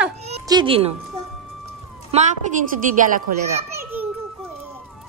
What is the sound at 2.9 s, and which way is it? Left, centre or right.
Speech, right.